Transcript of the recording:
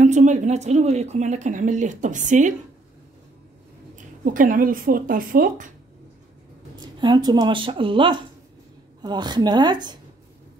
هانتوما البنات غير نوريكم، أنا كنعمل ليه الطبسيل وكنعمل الفوطه الفوق. هانتوما ما شاء الله راه خمرات.